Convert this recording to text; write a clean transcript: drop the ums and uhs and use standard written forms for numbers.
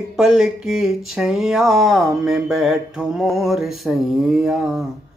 People की छैया में बैठो मोर सैया।